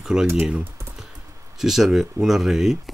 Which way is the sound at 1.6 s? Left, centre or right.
Centre.